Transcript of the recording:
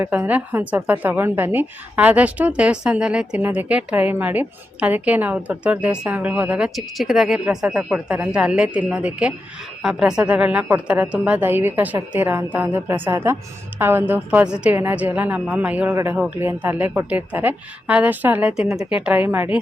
ಬೇಕಂದರೆ ಒಂದು ಸ್ವಲ್ಪ ತೊಗೊಂಡು ಬನ್ನಿ. ಆದಷ್ಟು ದೇವಸ್ಥಾನದಲ್ಲೇ ತಿನ್ನೋದಕ್ಕೆ ಟ್ರೈ ಮಾಡಿ. ಅದಕ್ಕೆ ನಾವು ದೊಡ್ಡ ದೊಡ್ಡ ದೇವಸ್ಥಾನಗಳಿಗೆ ಹೋದಾಗ ಚಿಕ್ಕ ಚಿಕ್ಕದಾಗೆ ಪ್ರಸಾದ ಕೊಡ್ತಾರೆ. ಅಂದರೆ ಅಲ್ಲೇ ತಿನ್ನೋದಕ್ಕೆ ಆ ಪ್ರಸಾದಗಳನ್ನ ಕೊಡ್ತಾರೆ. ತುಂಬ ದೈವಿಕ ಶಕ್ತಿ ಇರೋ ಅಂಥ ಒಂದು ಪ್ರಸಾದ. ಆ ಒಂದು ಪಾಸಿಟಿವ್ ಎನರ್ಜಿ ಎಲ್ಲ ನಮ್ಮ ಮೈಯೊಳಗಡೆ ಹೋಗಲಿ ಅಂತ ಅಲ್ಲೇ ಕೊಟ್ಟಿರ್ತಾರೆ. ಆದಷ್ಟು ಅಲ್ಲೇ ತಿನ್ನೋದಕ್ಕೆ ಟ್ರೈ ಮಾಡಿ.